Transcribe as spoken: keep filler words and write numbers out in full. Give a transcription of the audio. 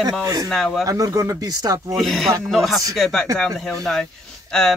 Miles an hour. I'm not gonna be start rolling backwards. yeah, Not have to go back down the hill, no. Um,